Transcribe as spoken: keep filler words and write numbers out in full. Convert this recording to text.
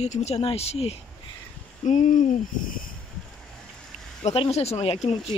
いう気持ちはないし、うーん、わかりません。そのやきもち。